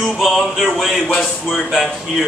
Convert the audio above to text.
Cuba on their way westward back here.